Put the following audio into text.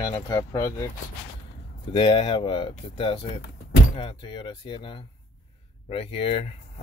Channel Car Projects. Today I have a 2000 Toyota Sienna right here.